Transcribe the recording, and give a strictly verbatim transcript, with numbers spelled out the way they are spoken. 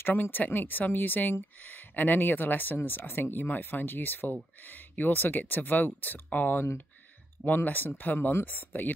Strumming techniques I'm using and any other lessons I think you might find useful. You also get to vote on one lesson per month that you'd